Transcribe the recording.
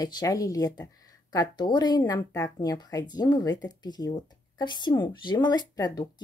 Начале лета, которые нам так необходимы в этот период. Ко всему, жимолость – продукт.